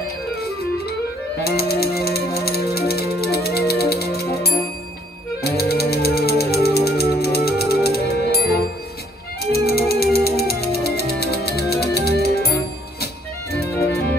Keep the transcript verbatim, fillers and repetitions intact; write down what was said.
(no speech)